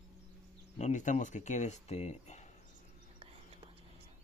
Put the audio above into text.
No necesitamos que quede.